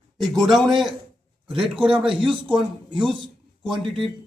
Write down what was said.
এই গোডাউনে রেড করে আমরা হিউজ কোয়ান্টিটির।